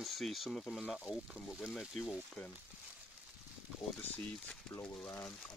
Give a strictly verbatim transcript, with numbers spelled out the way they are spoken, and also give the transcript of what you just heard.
See, some of them are not open, but when they do open, all the seeds blow around.